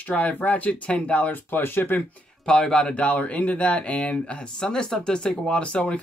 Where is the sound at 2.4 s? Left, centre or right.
Left.